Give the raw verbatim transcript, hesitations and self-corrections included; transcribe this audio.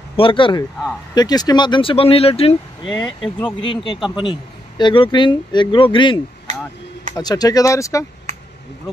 Worker हैं। हाँ। ये किसके माध्यम से बन रही लेटरिन? ये एग्रो ग्रीन के कंपनी है। Agro green, agro green. हाँ। अच्छा, ठेकेदार इसका? एग्रो।